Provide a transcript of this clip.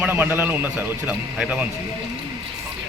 మండలంలో ఉన్నా సార్, వచ్చినాం హైదరాబాద్ నుంచి.